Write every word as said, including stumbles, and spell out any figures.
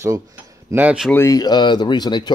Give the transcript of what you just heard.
So naturally, uh, the reason they took